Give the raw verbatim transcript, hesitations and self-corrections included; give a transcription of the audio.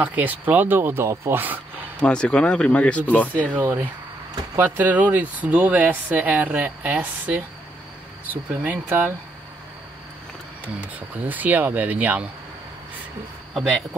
Che esplodo o dopo? Ma secondo me prima che esplode. Tutti questi errori. Quattro errori su dove S R S Supplemental. Non so cosa sia, vabbè, vediamo. Vabbè.